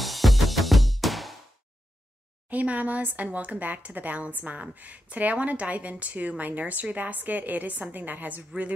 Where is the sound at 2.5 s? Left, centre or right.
Right.